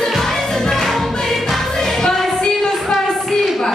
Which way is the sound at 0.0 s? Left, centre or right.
Centre.